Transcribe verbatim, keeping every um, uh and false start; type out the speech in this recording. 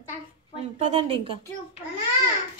పదండి ఇంకా.